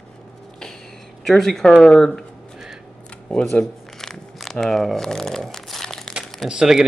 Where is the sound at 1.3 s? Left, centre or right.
Centre.